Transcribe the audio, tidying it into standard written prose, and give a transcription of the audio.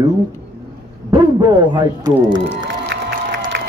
Boonville High School.